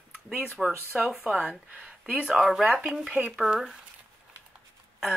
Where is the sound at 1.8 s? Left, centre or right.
Right.